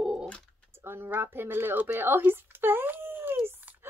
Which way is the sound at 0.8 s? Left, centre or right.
Right.